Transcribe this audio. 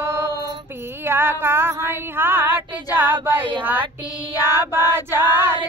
पिया कहीं हाट जाबै हाटिया बाजार।